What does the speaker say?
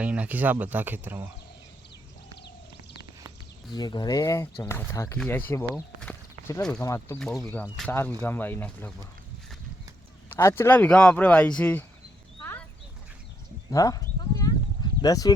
અહીં નાખીશ આ બધા ખેતરમાં. જે ઘરે ચમકા થાકી જાય છે બહુ. કેટલા વીઘામાં? આજ તો બહુ વીઘામાં, 4 વીઘામાં વાવી નાખી લગભગ. આ કેટલા વીઘામાં આપણે વાવી છે? હા, 10.